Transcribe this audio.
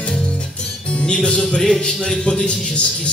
Не безупречный патетический.